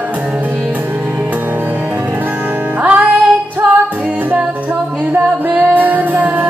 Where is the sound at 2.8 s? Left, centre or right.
Right.